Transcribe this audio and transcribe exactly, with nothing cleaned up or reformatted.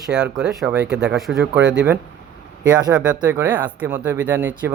Share করে সবাইকে দেখার সুযোগ করে দিবেন। এই আশা ব্যক্ত করে আজকের মতো বিদায় নিচ্ছি।